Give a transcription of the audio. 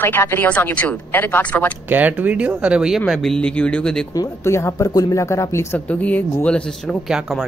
Play cat videos on YouTube. Edit box for what? Cat video, अरे भैया मैं बिल्ली की वीडियो को देखूंगा। तो यहाँ पर कुल मिलाकर आप लिख सकते हो कि ये गूगल असिस्टेंट को क्या कमांड।